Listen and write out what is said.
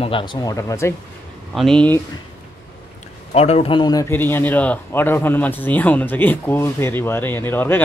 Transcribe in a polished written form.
मगाएको छौँ अर्डरमा चाहिँ। अनि अर्डर उठाउनु हुने फेरि यहाँनिर अर्डर उठाउनु मान्छे चाहिँ यहाँ हुनुहुन्छ कि को फेरि भएर यहाँनिर अर्कै।